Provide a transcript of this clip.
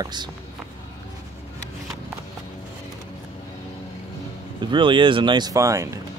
It really is a nice find.